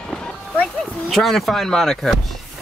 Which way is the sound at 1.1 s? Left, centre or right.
Centre.